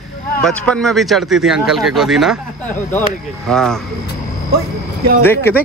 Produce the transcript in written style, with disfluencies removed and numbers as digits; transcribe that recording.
बचपन में भी चढ़ती थी अंकल के गोदी ना। दौड़ के। हाँ देख के देख।